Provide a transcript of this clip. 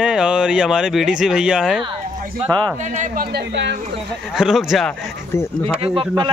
और ये हमारे बीडीसी भैया हैं। हाँ, रुक जा।